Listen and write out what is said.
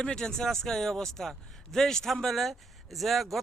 রেমিটেন্সের আজকে এই অবস্থা। দেশ থামবেলে যে।